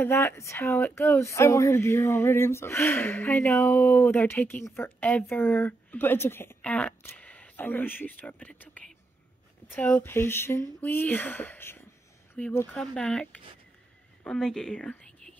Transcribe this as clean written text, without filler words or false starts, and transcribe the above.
That's how it goes. So I want her to be here already. I'm so excited. I know they're taking forever. But it's okay. At the grocery store, but it's okay. So patience. We will come back when they get here.